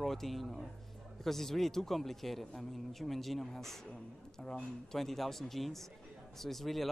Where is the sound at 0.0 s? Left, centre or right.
Centre.